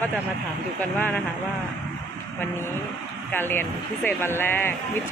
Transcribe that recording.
ก็จะมาถามดูกันว่านะคะว่า วันนี้การเรียนพิเศษวันแรกวิช